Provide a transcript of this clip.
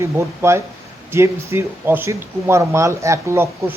Vote পায়। টিএমসির অসিত কুমার মাল 1 লক্ষ।